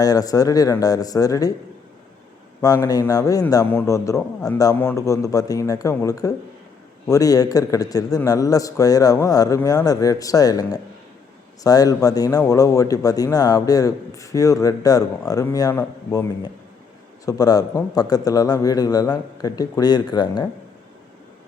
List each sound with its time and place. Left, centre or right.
0.0 s speech: centre
2.6 s speech: centre